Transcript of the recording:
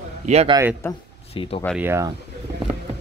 Y acá esta sí tocaría.